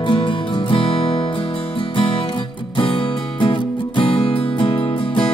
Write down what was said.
(no speech)